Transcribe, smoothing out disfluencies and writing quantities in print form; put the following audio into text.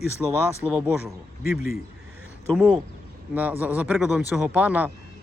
І слова Слова Божого, Біблії. Тому, за прикладом цього пана,